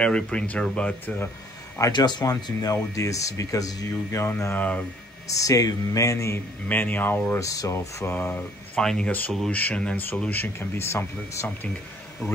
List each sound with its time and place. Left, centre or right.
0.0 s speech: centre
1.9 s speech: left
4.1 s speech: left
4.6 s speech: centre
5.3 s speech: left
6.7 s speech: left
7.3 s speech: left
8.1 s speech: left
8.7 s speech: centre; by 11.4 s left
11.4 s speech: left